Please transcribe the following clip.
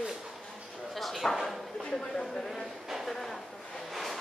Sa shape.